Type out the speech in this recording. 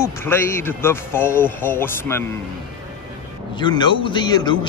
Who played the Four Horsemen? You know the illusion.